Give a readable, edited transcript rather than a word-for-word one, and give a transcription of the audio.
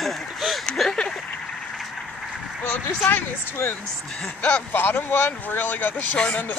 Well, if you're Siamese twins, that bottom one really got the short end of